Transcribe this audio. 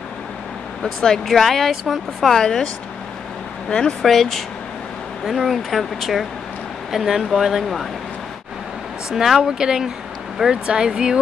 Looks like dry ice went the farthest, then fridge, then room temperature, and then boiling water. So now we're getting a bird's eye view.